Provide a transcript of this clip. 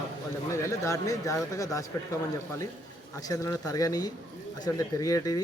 వాళ్ళు ఏమైనా వెళ్ళి దాటిని జాగ్రత్తగా దాచిపెట్టుకోమని చెప్పాలి. అక్షంతలను తరగని, అక్షంతలు పెరిగేటివి.